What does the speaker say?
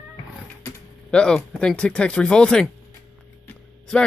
Uh-oh, I think Tic Tac's revolting. Smash.